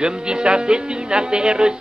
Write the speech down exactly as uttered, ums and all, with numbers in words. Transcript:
Je me dis ça c'est une affaire.